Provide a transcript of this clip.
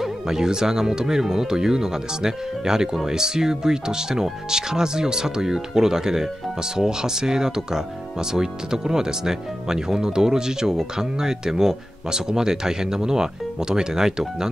ユーザーが求めるものというのがですね、やはりこの SUV としての力強さというところだけで、走破性だとか、そういったところはですね、日本の道路事情を考えても、そこまで大変なものは求めてないと。